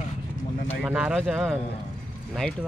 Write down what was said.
మొన్న ఆ రోజు నైట్.